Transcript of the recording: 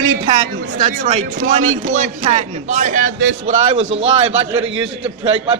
Patents. That's right, 20 whole patents. If I had this when I was alive, I could have used it to make my